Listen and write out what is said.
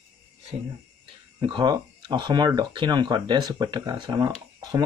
চীন। ঘ, অসমৰ দক্ষিণ অংশত ডেছ উপত্যকা আছে। আমাৰ অসমৰ।